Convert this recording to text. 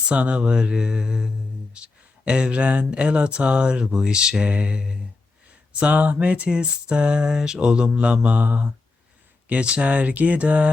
Sana varır. Evren el atar bu işe. Zahmet ister olumlama. Geçer gider.